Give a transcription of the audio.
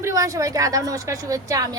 Everyone, সবাইকে আদাব, নমস্কার, শুভেচ্ছা। আমি